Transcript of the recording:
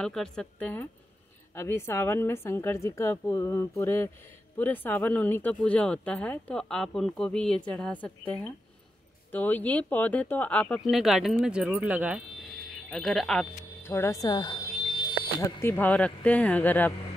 कर सकते हैं। अभी सावन में शंकर जी का पूरे पूरे सावन उन्हीं का पूजा होता है, तो आप उनको भी ये चढ़ा सकते हैं। तो ये पौधे तो आप अपने गार्डन में ज़रूर लगाएं, अगर आप थोड़ा सा भक्ति भाव रखते हैं, अगर आप।